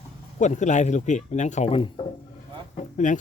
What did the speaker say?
ควันคือหลายแท้ลูกพี่ มันหยังเข้ามัน มันหยัง